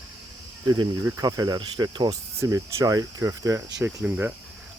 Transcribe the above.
Dediğim gibi kafeler, işte tost, simit, çay, köfte şeklinde.